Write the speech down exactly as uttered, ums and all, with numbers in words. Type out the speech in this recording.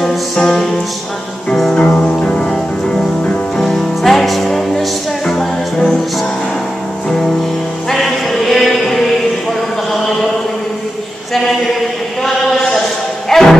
Setting sun. Thanks from the start, from the sun. Thank you for the air you breathe, and for the holly for you. Thank you, and God bless us. Every